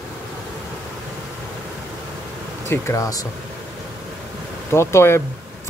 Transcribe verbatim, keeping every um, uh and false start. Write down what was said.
Ty kráso. Toto je.